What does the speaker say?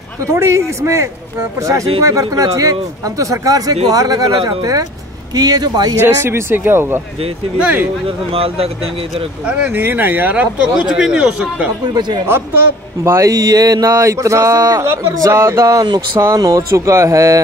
तो थोड़ी इसमें प्रशासन को बरतना चाहिए। हम तो सरकार से गुहार लगाना चाहते हैं कि ये जो भाई है, जेसीबी से क्या होगा? जेसीबी नहीं। उधर से माल तक देंगे इधर। अरे नहीं ना यार, अब तो कुछ भी नहीं हो सकता, अब कुछ बचेगा। अब तो भाई ये ना इतना ज्यादा नुकसान हो चुका है।